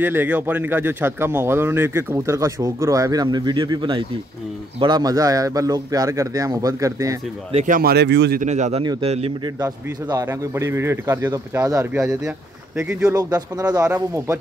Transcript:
ये ले गए ऊपर, इनका जो छत का माहौल, उन्होंने एक एक कबूतर का शौक करवाया, फिर हमने वीडियो भी बनाई थी, बड़ा मज़ा आया। पर लोग प्यार करते हैं, मोहब्बत करते हैं। देखिए हमारे व्यूज़ इतने ज़्यादा नहीं होते, लिमिटेड 10-20 हज़ार हैं, कोई बड़ी वीडियो हिट कर दिया तो 50,000 भी आ जाते हैं, लेकिन जो लोग 10-15 हज़ार है वो मोहब्बत।